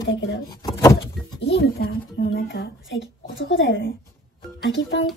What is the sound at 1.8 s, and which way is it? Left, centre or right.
Speech, left.